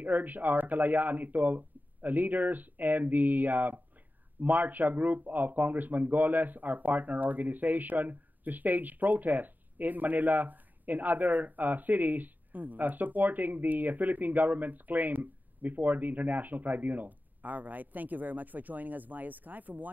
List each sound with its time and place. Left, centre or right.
0.0 s speech: right